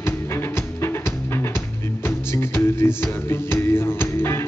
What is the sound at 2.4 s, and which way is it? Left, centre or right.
Music, left.